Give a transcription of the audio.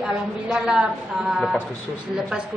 Alhamdulillah lah. Lepas kursus. Lepas.